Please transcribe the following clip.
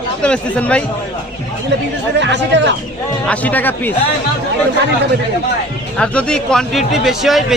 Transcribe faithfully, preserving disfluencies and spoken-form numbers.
কত বেচতেছেন ভাই? আশি টাকা। আশি টাকা পিস। আর যদি কোয়ান্টিটি বেশি হয়।